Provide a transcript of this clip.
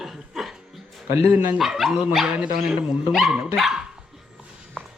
കല്ല് തിന്നാൻ മതിയാഞ്ഞിട്ട് അവൻ എന്റെ മുണ്ടും കൂടെ തിന്നാ. വിട്ടേ.